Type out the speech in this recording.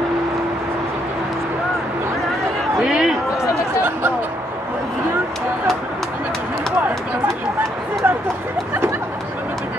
Oui.